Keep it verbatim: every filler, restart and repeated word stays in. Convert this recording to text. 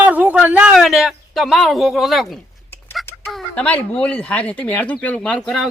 છોકરો ના આવે ને તો મારો છોકરો છે. તમારી બોલી જ હારી, તમે હેડતું પેલું મારું કરાવ.